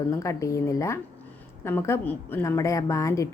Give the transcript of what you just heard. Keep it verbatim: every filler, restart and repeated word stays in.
ഒന്നും കട്ട് ചെയ്യുന്നില്ല. നമുക്ക് നമ്മുടെ ആ ബാൻഡ്.